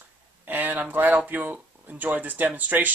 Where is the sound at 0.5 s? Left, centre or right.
Right.